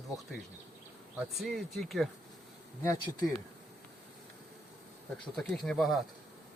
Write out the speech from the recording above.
2 тижнів. А ці тільки дня 4. Так що таких небагато.